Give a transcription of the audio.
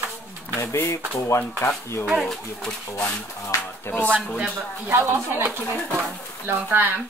Maybe for one cup you put one tablespoon. One table, yeah. How long can I keep it for? Long time.